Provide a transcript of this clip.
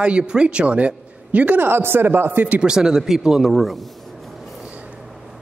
How you preach on it, you're going to upset about 50% of the people in the room.